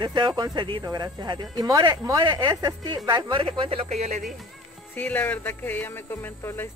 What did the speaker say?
Deseo concedido, gracias a Dios. Y More, ese estilo, More que cuente lo que yo le dije. Sí, la verdad que ella me comentó la